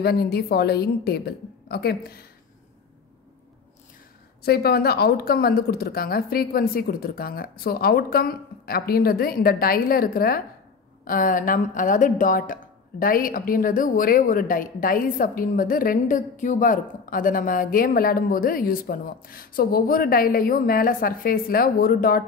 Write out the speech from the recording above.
Given in the following table. Okay, so இப்போ வந்து outcome வந்து கொடுத்துருக்காங்க, ஃப்ரீக்வன்சி கொடுத்துருக்காங்க. ஸோ அவுட்கம் அப்படின்றது இந்த டையில் இருக்கிற அதாவது டாட் டை அப்படின்றது ஒரே ஒரு டை, டைஸ் அப்படின்பது ரெண்டு க்யூபாக இருக்கும். அதை நம்ம கேம் விளையாடும் போது யூஸ் பண்ணுவோம். ஸோ ஒவ்வொரு டைலையும் மேலே சர்ஃபேஸில் ஒரு டாட்.